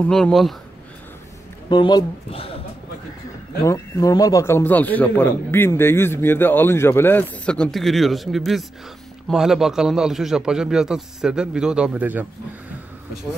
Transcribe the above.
Normal bakkalımıza alışveriş yaparım. Binde 100 bin yerde alınca böyle sıkıntı görüyoruz. Şimdi biz mahalle bakkalında alışveriş yapacağım. Birazdan sizlerden video devam edeceğim.